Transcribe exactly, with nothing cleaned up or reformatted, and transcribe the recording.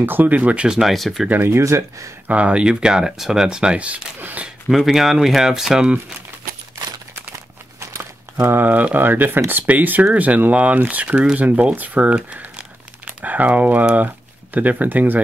Included, which is nice. If you're gonna use it, uh, you've got it, so that's nice. Moving on, we have some uh, our different spacers and long screws and bolts for how uh, the different things I